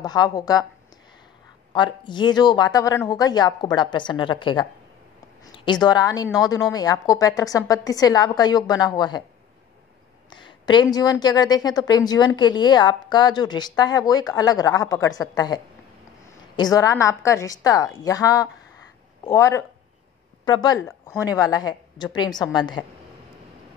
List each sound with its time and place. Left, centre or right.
0.0 s a woman's voice: centre
1.7 s a woman's voice: centre
10.3 s a woman's voice: centre